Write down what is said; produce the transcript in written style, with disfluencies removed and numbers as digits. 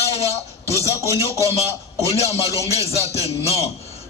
Awa toza konyokoma, kolia malonga eza te, non.